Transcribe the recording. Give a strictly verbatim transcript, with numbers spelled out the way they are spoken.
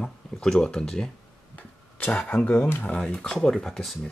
구조가 어떤지. 자, 방금 아, 이 커버를 바뀌었습니다.